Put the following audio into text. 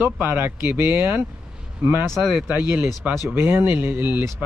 Para que vean más a detalle el espacio. Vean el espacio.